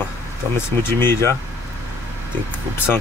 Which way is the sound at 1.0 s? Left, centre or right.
Left.